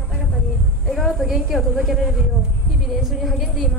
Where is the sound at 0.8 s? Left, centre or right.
Centre.